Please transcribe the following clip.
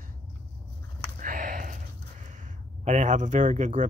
I didn't have a very good grip.